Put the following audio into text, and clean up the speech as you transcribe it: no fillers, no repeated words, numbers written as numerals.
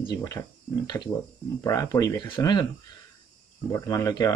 জীৱ থাকিব পৰা পৰিৱেশ আছে, নহয় জানো? বৰ্তমানলৈকে।